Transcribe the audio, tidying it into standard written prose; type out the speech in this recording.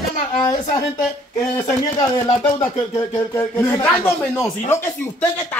Llama a esa gente que se niega de la deuda que Negándome no, sino que si usted que está